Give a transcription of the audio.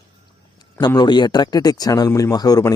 நம்மளுடைய Tractor Tech channel மூலியமாக விற்பனை.